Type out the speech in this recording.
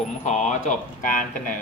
ผมขอจบการเสนอ